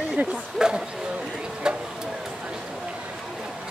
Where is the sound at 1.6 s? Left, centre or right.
Centre.